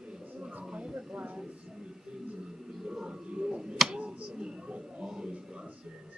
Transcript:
Fiberglass.